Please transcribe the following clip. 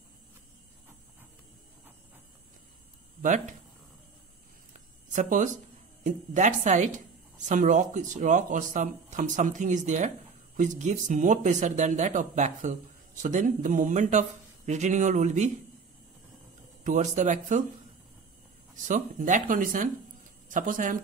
But suppose in that side some rock or something is there which gives more pressure than that of backfill. So then the movement of retaining wall will be towards the backfill. So in that condition, suppose I am